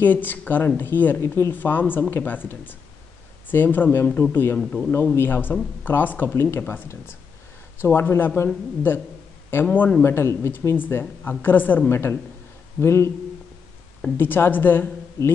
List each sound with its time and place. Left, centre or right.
0.0 s speech: left
1.2 s a woman's voice: left
1.5 s speech: left
4.6 s speech: centre
4.9 s speech: left
7.8 s a woman's voice: left
9.5 s a woman's voice: left
14.1 s speech: left